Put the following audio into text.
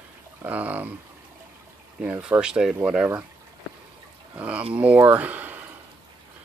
You know, first aid, whatever. More.